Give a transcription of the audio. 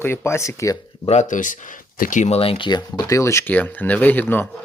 Пасіки брати ось такі маленькі бутилочки невигідно.